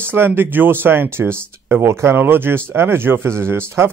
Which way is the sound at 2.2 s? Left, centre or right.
Right.